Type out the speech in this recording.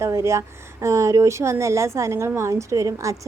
വരിക. രോഷി വന്ന് എല്ലാ സാധനങ്ങളും വാങ്ങിച്ചിട്ട് വരും. അച്ഛൻ.